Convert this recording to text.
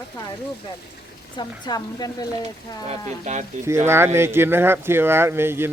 ถ่ายรูปแบบ ช่ำๆกันไปเลยค่ะ ตื่นตาตื่นใจ ชีวัตมีกินนะครับชีวัตมีกิน